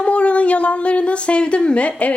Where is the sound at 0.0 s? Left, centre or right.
Left.